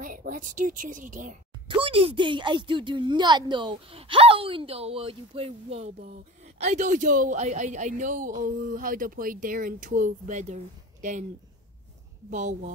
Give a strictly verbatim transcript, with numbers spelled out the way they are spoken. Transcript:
Let's do truth or dare. To this day, I still do not know how in the world you play wall ball. I don't know. I, I, I know uh, how to play Dare and Truth better than ball wall.